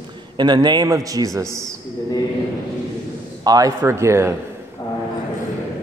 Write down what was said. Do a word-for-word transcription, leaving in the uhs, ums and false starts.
In the name of Jesus, In the name of Jesus, I forgive. I forgive.